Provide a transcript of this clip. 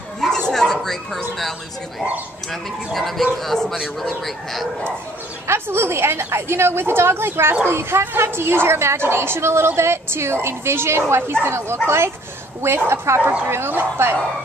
He just has a great personality, excuse me. I think he's going to make somebody a really great pet. Absolutely, and you know, with a dog like Rascal, you kind of have to use your imagination a little bit to envision what he's going to look like with a proper groom, but